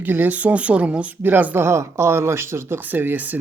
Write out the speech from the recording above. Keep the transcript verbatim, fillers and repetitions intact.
İlgili son sorumuz, biraz daha ağırlaştırdık seviyesini.